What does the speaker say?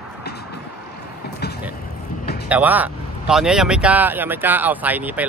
เนี่ย แต่ว่าตอนนี้ยังไม่กล้าเอาไซส์นี้ไป